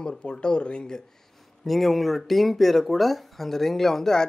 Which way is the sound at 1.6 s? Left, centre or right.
Centre.